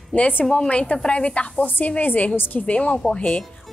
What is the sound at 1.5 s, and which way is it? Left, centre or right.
A woman's voice, left.